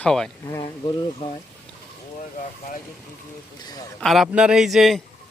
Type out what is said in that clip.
খাওয়ায়। হ্যাঁ, গরুরও খাওয়ায়। আর আপনার এই যে